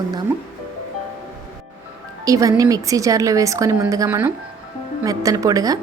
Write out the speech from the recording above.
ఇవన్నీ మిక్సీ జార్లో వేసుకొని ముందుగా మనం మెత్తని పొడిగా.